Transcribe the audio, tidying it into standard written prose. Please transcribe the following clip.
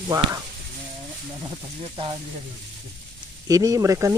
Wow. Ini mereka nih.